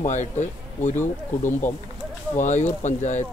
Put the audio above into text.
ആയിട്ട് ഒരു കുടുംബം വായൂർ പഞ്ചായത്ത്.